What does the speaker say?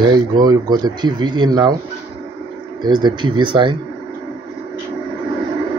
There you go, you've got the PV in now. There's the PV sign.